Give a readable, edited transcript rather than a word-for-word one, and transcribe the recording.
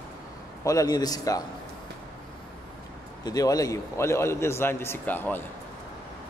Olha a linha desse carro. Entendeu? Olha aí, olha o design desse carro, olha.